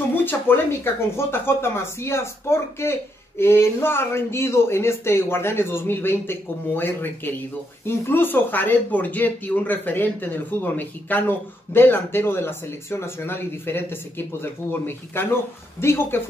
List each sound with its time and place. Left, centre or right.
0.1 s speech: left